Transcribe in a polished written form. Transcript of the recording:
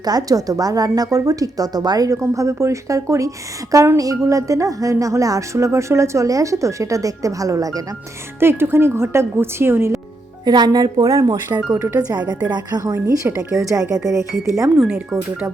কাজ যতবার রান্না করব ঠিক ততবার এরকমভাবে পরিষ্কার করি, কারণ এগুলাতে না না হলে আরশোলা ফারশোলা চলে আসে, তো সেটা দেখতে ভালো লাগে না। তো একটুখানি ঘরটা গুছিয়েও নিলাম। রান্নার পর আর মশলার কৌটোটা জায়গাতে রাখা হয়নি, সেটাকেও জায়গাতে রেখে দিলাম। নুনের কৌটোটা।